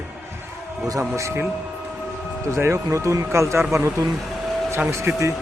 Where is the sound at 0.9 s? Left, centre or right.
Right.